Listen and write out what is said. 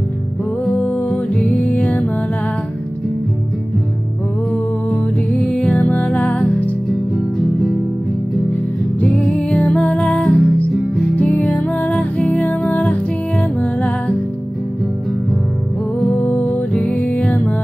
Oh, die immer lacht, oh, die immer lacht, die immer lacht, die immer lacht, die immer lacht, die immer lacht. Oh, die immer.